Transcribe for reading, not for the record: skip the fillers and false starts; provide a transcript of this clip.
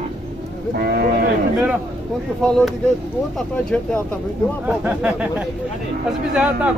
Ei, primeira. Quando tu falou de outra atrás de GTA também, deu uma bola. Essa bezerra tá.